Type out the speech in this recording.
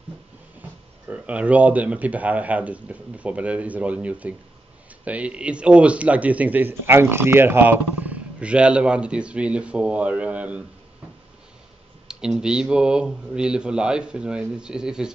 Rather, I mean, people have had this before, but it's a rather new thing. So it's always like these things, it's unclear how relevant it is really for in vivo, really for life. You know, if it's